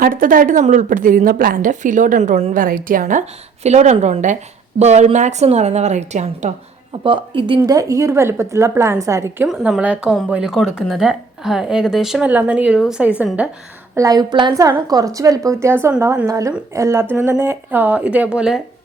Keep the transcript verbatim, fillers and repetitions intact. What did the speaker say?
അടുത്തതായിട്ട് നമ്മൾ ഉൾപ്പെടുത്തിയിരിക്കുന്ന plant philodendron വെറൈറ്റിയാണ്. ഫിലോഡെൻഡ്രോണിന്റെ ബേൾ മാക്സ് എന്ന് പറയുന്ന വെറൈറ്റിയാണ് കേട്ടോ. അപ്പോൾ ഇതിന്റെ ഈ ഒരു വലുപ്പത്തിലുള്ള പ്ലാന്റ്സ് ആയിരിക്കും നമ്മൾ കോംബോയിൽ കൊടുക്കുന്നത്. ഏകദേശം എല്ലാം തന്നെ ഈ ഒരു സൈസ് ഉണ്ട്. ലൈവ് പ്ലാന്റ്സ് ആണ്, കുറച്ച് വലിപ്പ വ്യത്യാസം ഉണ്ടാവും. എന്നാലും എല്ലാത്തിനും തന്നെ ഇതേപോലെ.